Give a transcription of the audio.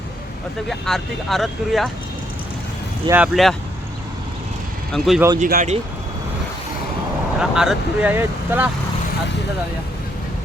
असं की आरती आरत करूया. या आपल्या अंकुश भाऊंची गाडी, चला आरत करूया. ये चला आरतीला जाऊया.